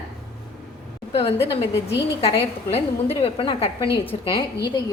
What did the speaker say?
இப்போ வந்து நம்ம இந்த ஜீனி கரையிறதுக்குள்ளே இந்த முந்திரி பருப்பை நான் கட் பண்ணி வச்சுருக்கேன். இதையும்.